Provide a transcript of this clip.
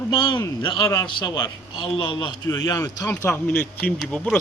Orman ne ararsa var. Allah Allah diyor, yani tam tahmin ettiğim gibi burası.